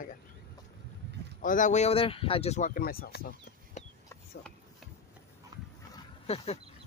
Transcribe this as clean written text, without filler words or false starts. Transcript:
God. All that way over there, I just walk it myself. So.